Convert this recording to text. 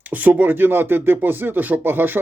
Субординати депозити, що погашають.